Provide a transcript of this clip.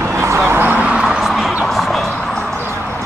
We travel at the speed of smell.